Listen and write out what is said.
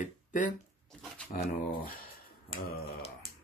って、